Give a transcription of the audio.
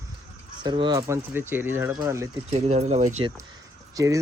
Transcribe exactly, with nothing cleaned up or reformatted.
सर्व आपण तिथे चेरी झाडं पण आणले, ते चेरी झाडं लावायची आहेत. चेरी.